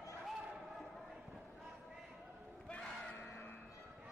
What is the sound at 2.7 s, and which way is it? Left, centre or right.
Crowd, centre.